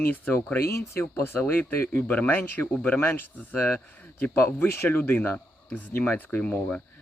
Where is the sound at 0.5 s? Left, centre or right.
Left.